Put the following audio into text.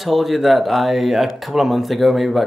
Told you that a couple of months ago, maybe about